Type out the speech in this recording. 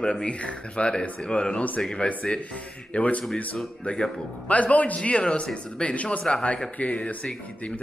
Pra mim, parece. Mano, eu não sei o que vai ser. Eu vou descobrir isso daqui a pouco. Mas bom dia pra vocês, tudo bem? Deixa eu mostrar a Raika, porque eu sei que tem muita